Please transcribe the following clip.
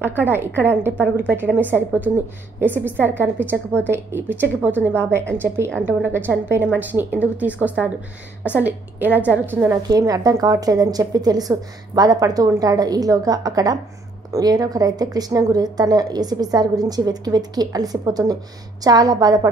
అక్కడ ఇక్కడ అంటే పరుగులు పెట్టడమే సరిపోతుంది. ఏసీపీ సార్ కనిపించకపోతే పిచ్చెక్కిపోతుంది బాబాయ్ అని చెప్పి అంటూ ఉండగా చనిపోయిన మనిషిని ఎందుకు తీసుకొస్తాడు, అసలు ఎలా జరుగుతుందో నాకేమీ అర్థం కావట్లేదని చెప్పి తెలుసు బాధపడుతూ ఉంటాడు. ఈలోగా అక్కడ ఏరొకరైతే కృష్ణ గురి తన ఏసీపీ సార్ గురించి వెతికి వెతికి అలసిపోతుంది, చాలా బాధపడుతుంది.